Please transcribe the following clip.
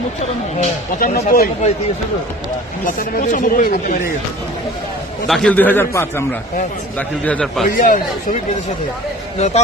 95 থেকে শুরু, 95 থেকে শুরু। দাখিল 2005, আমরা দাখিল 2005। শফিক ভাইদের সাথে।